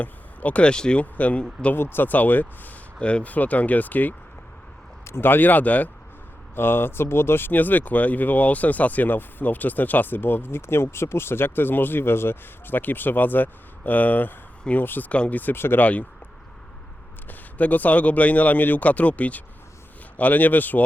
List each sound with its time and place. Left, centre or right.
0.0 s speech: left
1.7 s speech: left
3.0 s speech: left
5.0 s speech: left
6.6 s speech: left
15.1 s speech: left
15.5 s speech: left
15.8 s speech: left
17.2 s speech: left